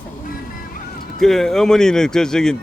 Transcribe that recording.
그래, 어머니는 그 저기.